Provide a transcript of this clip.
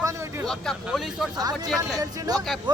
ఒక్క పోలీసు వాడు సపోర్ట్ చేయట్లేదు. ఒక.